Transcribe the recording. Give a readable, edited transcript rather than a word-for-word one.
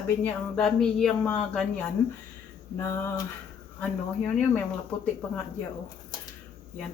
Sabi niya, ang dami niyang mga ganyan na ano, yun yung may mga puti pa nga diya, oh. Yan.